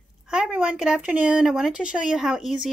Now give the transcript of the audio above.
Hi everyone, good afternoon. I wanted to show you how easy